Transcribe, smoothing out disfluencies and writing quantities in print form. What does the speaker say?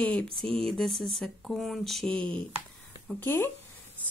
See, this is a cone shape. Okay.